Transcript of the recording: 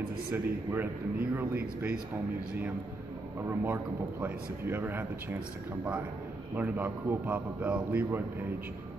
Kansas City. We're at the Negro Leagues Baseball Museum, a remarkable place if you ever had the chance to come by. Learn about Cool Papa Bell, Leroy Page,